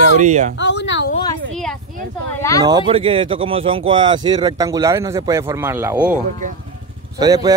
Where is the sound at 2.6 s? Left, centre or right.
Centre.